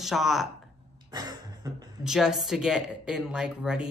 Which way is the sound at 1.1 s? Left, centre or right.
Centre.